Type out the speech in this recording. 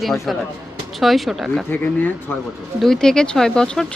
600 টাকা। 2 থেকে নিয়ে 6 বছর। 2 থেকে 6 বছর।